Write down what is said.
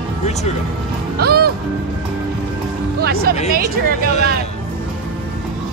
Retrigger. Oh! Oh, I saw the major go by.